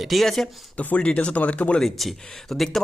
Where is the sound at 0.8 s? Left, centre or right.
Left.